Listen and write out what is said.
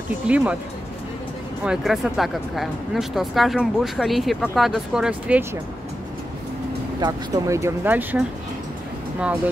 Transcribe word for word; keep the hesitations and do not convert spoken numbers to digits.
Климат. Ой, красота какая. Ну что, скажем Бурдж-Халифе пока, до скорой встречи. Так, что мы идем дальше? Молодой.